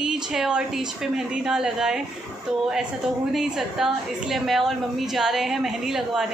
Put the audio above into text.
तीज है और तीज पे मेहंदी ना लगाएं तो ऐसा तो हो नहीं सकता, इसलिए मैं और मम्मी जा रहे हैं मेहंदी लगवाने।